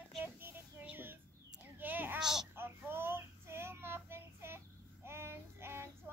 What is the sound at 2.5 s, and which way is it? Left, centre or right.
Child singing, right.